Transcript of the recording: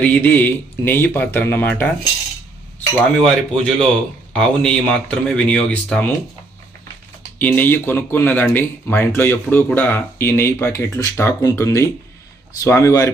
ఇది నెయ్యి పాత్ర అన్నమాట. స్వామివారి పూజలో ఆవు నెయ్యి మాత్రమే వినియోగిస్తాము. ఈ నెయ్యి కొనుక్కున్నదండి. మా ఇంట్లో ఎప్పుడూ కూడా ఈ నెయ్యి ప్యాకెట్లు స్టాక్ ఉంటుంది. స్వామివారి.